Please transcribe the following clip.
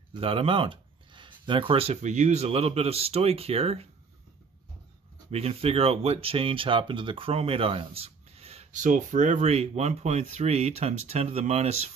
That amount. Then, of course, if we use a little bit of stoich here, we can figure out what change happened to the chromate ions. So for every 1.3 times 10 to the minus